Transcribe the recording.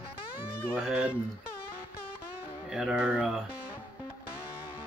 And then go ahead and add our